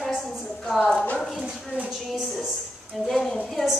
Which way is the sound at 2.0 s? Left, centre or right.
Centre.